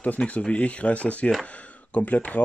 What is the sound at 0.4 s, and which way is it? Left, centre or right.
Speech, left.